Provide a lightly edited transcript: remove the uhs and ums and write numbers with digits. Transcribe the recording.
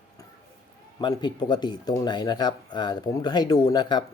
มันผิดปกติตรงไหนนะครับผมให้ดูนะครับ